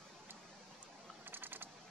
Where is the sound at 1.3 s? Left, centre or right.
Right.